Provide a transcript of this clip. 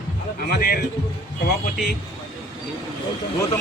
আমাদের সভাপতি গৌতম।